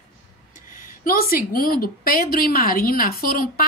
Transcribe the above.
No segundo, Pedro e Marina foram